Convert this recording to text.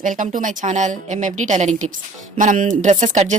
Welcome to my channel MFD tailoring tips. మనం dresses cut.